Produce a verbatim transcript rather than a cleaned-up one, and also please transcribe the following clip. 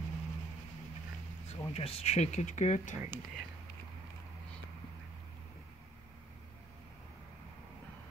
So just shake it good. I already did.